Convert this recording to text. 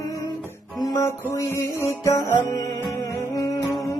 มาคุยกัน